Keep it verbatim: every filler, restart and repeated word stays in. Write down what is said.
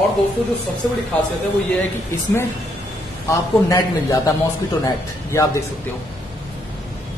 और दोस्तों जो सबसे बड़ी खासियत है वो ये है कि इसमें आपको नेट मिल जाता है, मॉस्किटो नेट, ये आप देख सकते हो।